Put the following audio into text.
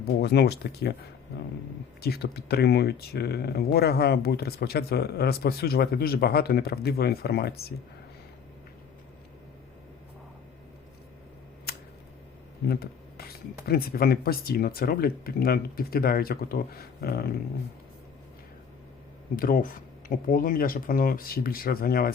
Бо, знову ж таки, ті, хто підтримують ворога, будуть розповсюджувати дуже багато неправдивої інформації. В принципі, вони постійно це роблять, підкидають як ото дров у полум'я, щоб воно ще більше розганялося.